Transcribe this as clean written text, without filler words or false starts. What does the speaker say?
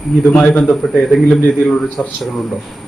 ഇതുമായി ബന്ധപ്പെട്ട് ഏതെങ്കിലും രീതിയിലുള്ള ചർച്ചകളുണ്ടോ?